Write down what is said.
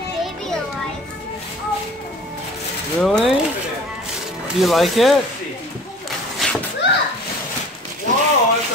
Baby Alive. Really? Do you like it? Whoa, it's